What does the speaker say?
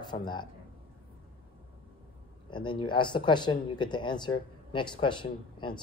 From that. And then you ask the question, you get the answer. Next question, answer.